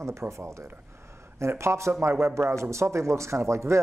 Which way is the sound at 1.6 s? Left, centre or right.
Right.